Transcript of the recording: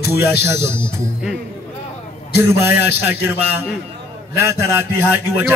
Ya sha zarutu, girma ya sha girma, la tara fiha iwaja.